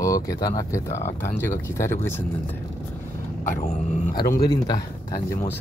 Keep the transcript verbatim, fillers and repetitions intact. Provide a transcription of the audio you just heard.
어, 계단 앞에 딱 단지가 기다리고 있었는데 아롱아롱거린다. 단지 모습.